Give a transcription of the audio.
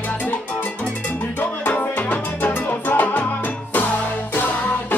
¿Y cómo es que se llama esta cosa? Salsa.